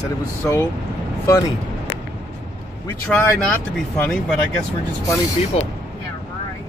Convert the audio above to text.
Said it was so funny. We try not to be funny, but I guess we're just funny people. Yeah, right.